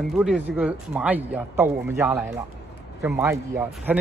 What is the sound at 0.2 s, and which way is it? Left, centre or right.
Speech, centre.